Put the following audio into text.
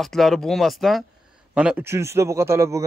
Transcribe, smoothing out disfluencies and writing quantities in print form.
Vaqtlari bo'lmasdan mana uchinchisida buqa talab bo'lgan.